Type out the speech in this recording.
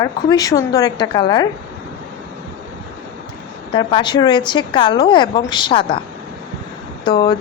খুবই সুন্দর একটা কালার। তার পাশে রয়েছে কালো এবং সাদা। তো।